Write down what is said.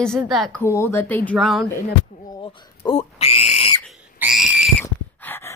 Isn't that cool that they drowned in a pool? Ooh.